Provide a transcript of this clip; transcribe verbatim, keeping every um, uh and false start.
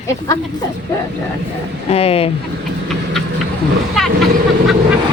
เออ